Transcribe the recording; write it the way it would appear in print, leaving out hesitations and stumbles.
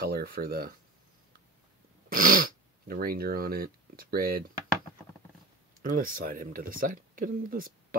Color for the Ranger on it. It's red. Let's slide him to the side. Get him to this.